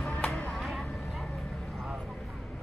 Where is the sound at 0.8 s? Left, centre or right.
Centre.